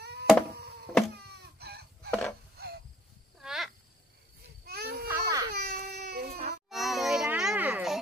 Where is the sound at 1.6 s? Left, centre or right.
Right.